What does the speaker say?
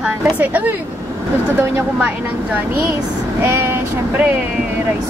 Kasi, ay, gusto daw niya kumain ng Johnny's. Eh, syempre, rice.